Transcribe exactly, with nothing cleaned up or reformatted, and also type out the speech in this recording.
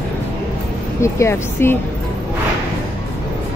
ये के F C.